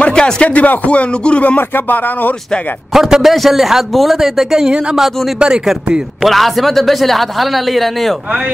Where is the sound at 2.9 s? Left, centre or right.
Centre.